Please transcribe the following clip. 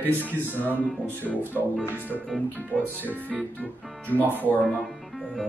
Pesquisando com o seu oftalmologista como que pode ser feito de uma forma